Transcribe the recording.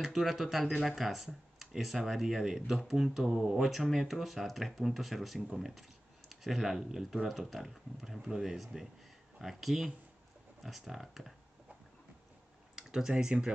Altura total de la casa, esa varía de 2.8 metros a 3.05 metros. Esa es la altura total. Por ejemplo, desde aquí hasta acá. Entonces ahí siempre.